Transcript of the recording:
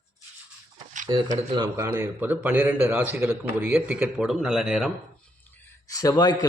இதற்கடுத்து நாம் காண இருப்பது 12 ராசிகளுக்கும் உரிய டிக்கெட் போடும் நல்ல நேரம். செவ்வாய்க்கிழமை.